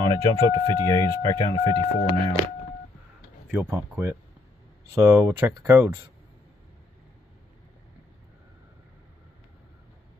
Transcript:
It jumps up to 58. It's back down to 54 now. Fuel pump quit. So we'll check the codes.